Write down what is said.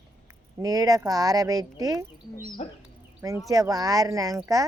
నీడకు ఆరబెట్టి మంచిగా ఆరినాక.